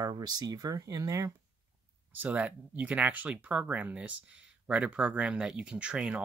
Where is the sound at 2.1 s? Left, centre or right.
Right.